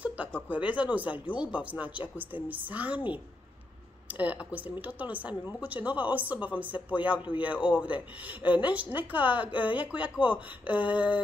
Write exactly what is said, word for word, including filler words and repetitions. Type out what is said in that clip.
Tako, ako je vezano za ljubav, znači ako ste mi sami, ako ste mi totalno sami, moguće nova osoba vam se pojavljuje ovdje. Neš, neka jako, jako